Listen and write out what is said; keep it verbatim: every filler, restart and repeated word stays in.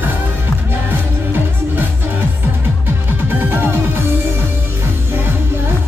나는 미친 듯.